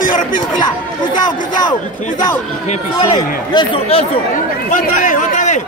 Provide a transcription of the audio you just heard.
Repítesela. Cruzado, cruzado, cruzado. Eso, eso. Otra vez, otra vez.